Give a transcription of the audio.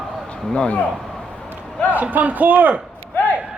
장난 아니야. 심판 콜!